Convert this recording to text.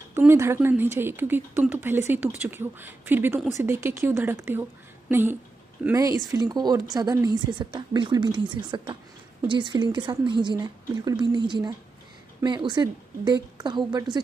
तुम्हें धड़कना नहीं चाहिए क्योंकि तुम तो पहले से ही टूट चुकी हो, फिर भी तुम उसे देख के क्यों धड़कते हो? नहीं, मैं इस फीलिंग को और ज़्यादा नहीं सह सकता, बिल्कुल भी नहीं सह सकता। मुझे इस फीलिंग के साथ नहीं जीना है, बिल्कुल भी नहीं जीना है। मैं उसे देखता हूँ बट उसे।